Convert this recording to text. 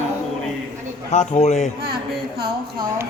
ผ้าโทเล ผ้าคือเขา